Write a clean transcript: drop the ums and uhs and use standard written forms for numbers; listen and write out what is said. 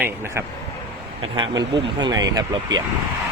นะครับ กระทะมันบุ้มข้างในครับ เราเปลี่ยน